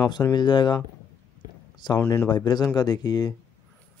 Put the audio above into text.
Option मिल जाएगा sound and vibration का। देखिए।